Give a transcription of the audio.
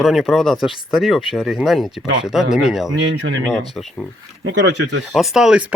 Бронепровода, це ж старі, вообще оригінальні, типа, ще, да? Не міняли? Ні, нічого не міняли. Ну, це ж. Ну, коротше, це Остались.